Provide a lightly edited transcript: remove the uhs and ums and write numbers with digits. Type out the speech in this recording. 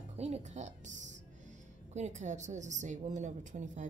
Queen of Cups. Queen of Cups, what does it say? Woman over 25.